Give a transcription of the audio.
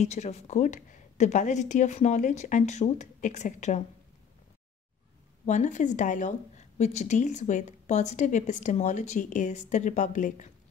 Nature of good, the validity of knowledge and truth, etc. One of his dialogue which deals with positive epistemology is The Republic.